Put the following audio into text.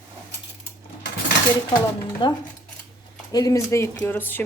Geri kalanını da elimizde yıkıyoruz şimdi.